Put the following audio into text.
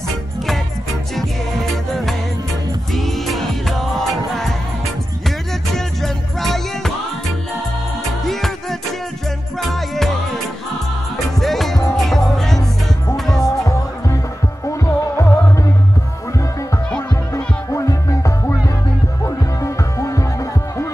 Get together and feel alright. Hear the children crying. Hear the children crying. Saying, give thanks and praise.